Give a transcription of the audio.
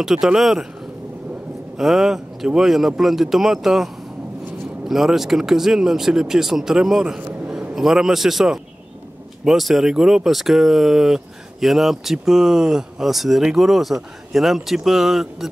Tout à l'heure, hein, tu vois, il y en a plein de tomates, hein. Il en reste quelques-unes, même si les pieds sont très morts. On va ramasser ça. Bon, c'est rigolo parce que il y en a un petit peu. Ah, c'est rigolo ça. Il y en a un petit peu de